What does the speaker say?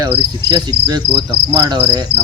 ಅವ್ರಿಗೆ ಶಿಕ್ಷೆ ಸಿಗಬೇಕು, ತಪ್ಪು ಮಾಡವ್ರೆ.